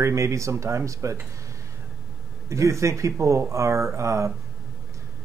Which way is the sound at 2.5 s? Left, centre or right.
Right.